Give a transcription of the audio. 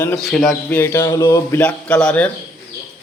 ফ্লেকভি, এটা হলো ব্ল্যাক কালারের।